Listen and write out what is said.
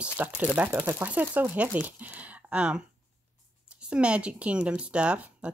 stuck to the back. I was like, why is that so heavy? Some Magic Kingdom stuff.